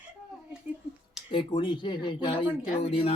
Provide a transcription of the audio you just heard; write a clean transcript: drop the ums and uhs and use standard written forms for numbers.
1946 तो दिनांक.